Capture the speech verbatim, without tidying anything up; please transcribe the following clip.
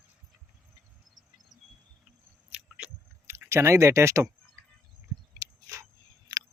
ಚೆನ್ನಾಗಿದೆ ಟೇಸ್ಟು.